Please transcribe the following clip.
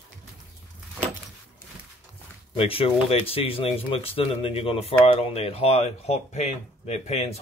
Make sure all that seasoning's mixed in, and then you're going to fry it on that high hot pan. That pan's